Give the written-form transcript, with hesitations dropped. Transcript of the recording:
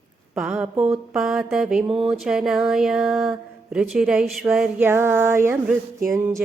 पापोत्पातविमोचनाय रुचिरैश्वर्याय मृत्युञ्जयाय।